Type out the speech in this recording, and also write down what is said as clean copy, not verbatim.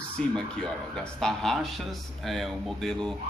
Cima aqui, olha, das tarraxas, é o modelo